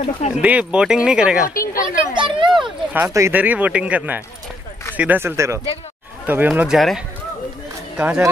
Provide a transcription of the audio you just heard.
दी boating नहीं करेगा? हाँ तो इधर ही बोटिंग करना है, सीधा चलते रहो। तो अभी हम लोग जा रहे हैं, कहाँ जा रहे हैं?